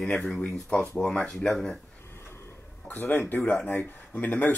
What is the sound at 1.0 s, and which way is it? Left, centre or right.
Speech, centre.